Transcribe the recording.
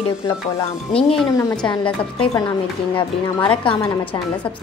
வீடியோக்குள்ளே போகலாம். நீங்கள் இன்னும் நம்ம சேனலை சப்ஸ்கிரைப் பண்ணாமல் இருக்கீங்க அப்படின்னா மறக்காமல் நம்ம சேனலை சப்ஸ்கிரைப்.